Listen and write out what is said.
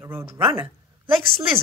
Roadrunner likes lizards.